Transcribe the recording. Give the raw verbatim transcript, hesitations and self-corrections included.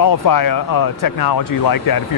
Qualify a, a technology like that if you're